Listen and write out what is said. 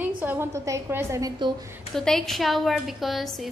So I want to take rest. I need to take shower because